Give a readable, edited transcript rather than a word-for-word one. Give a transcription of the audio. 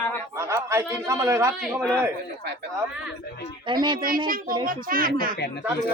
มาครับใครกินเข้ามาเลยครับกินเข้ามาเลย ครับ ไปแม่ไปแม่ไปเลยสิ 8 นาที